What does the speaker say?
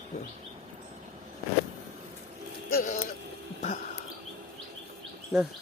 Na.